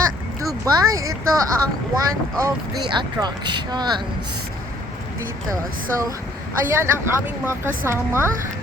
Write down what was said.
Dubai, ito ang one of the attractions dito. So, ayan ang aming mga kasama.